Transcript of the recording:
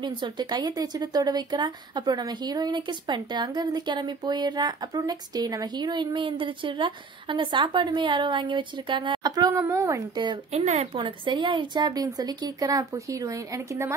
அப்படின்னு சொல்லிட்டு கையை தேய்ச்சிட்டு தொட வைக்கிறான். அப்புறம் நம்ம ஹீரோயினை கிஸ் பண்ணிட்டு அங்கிருந்து கிளம்பி போயிடுறான். அப்புறம் நெக்ஸ்ட் டே நம்ம ஹீரோயின்மே எந்திரிச்சிடுறா. அங்க சாப்பாடுமே யாரோ வாங்கி வச்சிருக்காங்க. அப்புறம் அவங்க மோ வந்துட்டு என்ன இப்போ உனக்கு சரியாயிடுச்சா அப்படின்னு சொல்லி கேட்கறான். அப்போ ஹீரோயின் எனக்கு இந்த மாதிரி